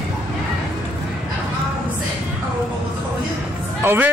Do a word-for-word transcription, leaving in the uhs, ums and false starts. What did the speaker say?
Over.